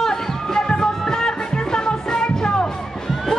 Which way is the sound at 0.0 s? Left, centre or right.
Centre.